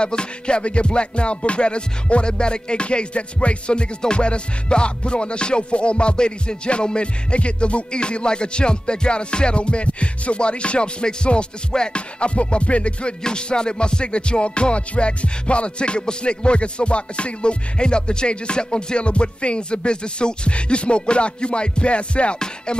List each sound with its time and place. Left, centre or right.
0.0 s music: left